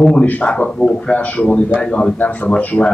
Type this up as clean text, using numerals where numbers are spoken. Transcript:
Kommunistákat fogok felsorolni, de egy van, amit nem szabad soha.